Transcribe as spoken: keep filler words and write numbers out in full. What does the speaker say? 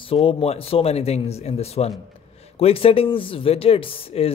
So, so many things in this one. Quick settings widgets is